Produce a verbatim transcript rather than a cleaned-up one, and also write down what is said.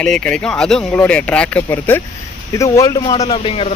மேலேயே கிடைக்கும். அது உங்களுடைய ட்ராக்கை பொறுத்து. இது ஓல்டு மாடல் அப்படிங்கிறது.